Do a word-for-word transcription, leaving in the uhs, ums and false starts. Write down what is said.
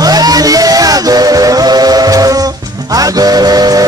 Onílé àgòrò, àgòrò.